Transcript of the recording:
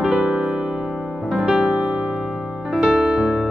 (no speech)